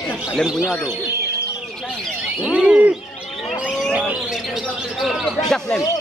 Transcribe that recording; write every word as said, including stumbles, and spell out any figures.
Lem punya tu. Hmm. Gas lem.